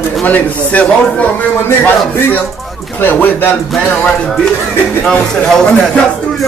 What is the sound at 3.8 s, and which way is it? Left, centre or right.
Speech, centre.